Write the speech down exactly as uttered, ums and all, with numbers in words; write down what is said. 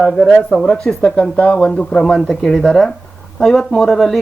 ಸಾಗರ ಸಂರಕ್ಷಿಸ್ತಕ್ಕಂಥ ಒಂದು ಕ್ರಮ ಅಂತ ಕೇಳಿದ್ದಾರೆ. ಐವತ್ಮೂರರಲ್ಲಿ.